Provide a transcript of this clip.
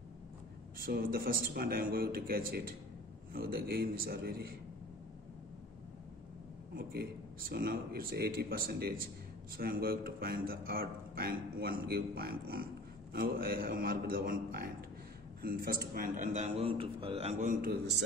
So the first point I am going to catch it. Now the gain is already okay. So now it's 80%. So I am going to find the odd point 1, give 0.1. Now I have marked the 1 point and first point, and I am going to